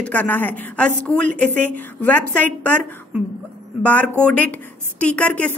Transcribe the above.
करना है। हर स्कूल इसे वेबसाइट पर बारकोडेड स्टिकर के